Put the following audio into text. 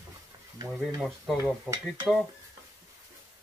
Movemos todo un poquito.